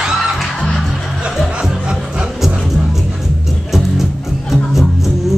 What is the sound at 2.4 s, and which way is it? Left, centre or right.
Music, centre.